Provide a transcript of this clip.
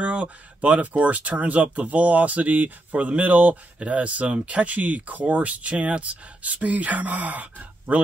But of course turns up the velocity for the middle. It has some catchy chorus chants. Speedhammer! Really